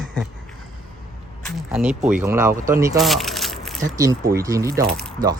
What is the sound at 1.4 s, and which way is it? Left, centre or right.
Speech, centre.